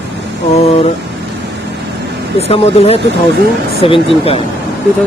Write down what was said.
और इसका मॉडल है 2017 का है।